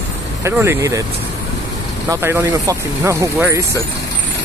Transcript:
I don't really need it. Not I don't even fucking know where is it.